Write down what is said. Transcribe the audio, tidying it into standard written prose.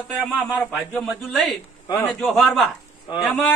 તો એમાં અમારો ભાગ્યો મજૂર લઈ અને જો હોરવા એમાં.